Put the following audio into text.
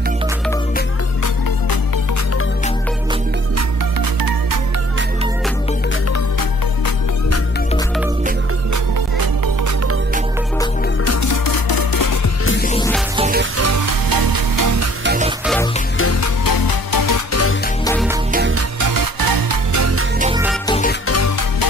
(no speech)